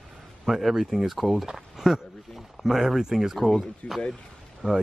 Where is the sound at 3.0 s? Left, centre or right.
Centre.